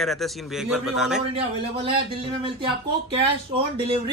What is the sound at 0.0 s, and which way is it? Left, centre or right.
A man's voice, centre.